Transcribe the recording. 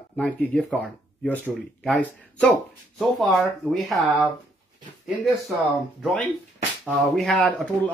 Nike gift card. Yours truly, guys. So far we have in this drawing, we had a total